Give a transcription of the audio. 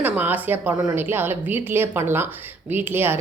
நம்ம ஆசையாக பண்ணணும்னு நினைக்கல, அதெல்லாம் வீட்டிலே பண்ணலாம். வீட்டிலேயே.